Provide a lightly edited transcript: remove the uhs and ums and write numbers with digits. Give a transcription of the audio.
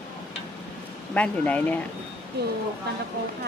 บ้านอยู่ไหนเนี่ย อยู่กันตะโกค่ะ